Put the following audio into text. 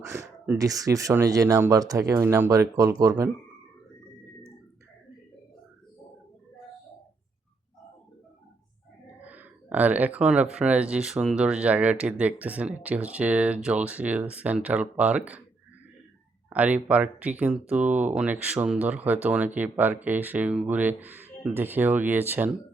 ডিসক্রিপশনে যে নাম্বার থাকে ওই নাম্বারে কল করবেন। আর এখন আপনারা যে সুন্দর জায়গাটি দেখতেছেন এটি হচ্ছে জলসি সেন্ট্রাল পার্ক। আর এই পার্কটি কিন্তু অনেক সুন্দর, হয়তো অনেকেই পার্কে এসে ঘুরে দেখেও গিয়েছেন।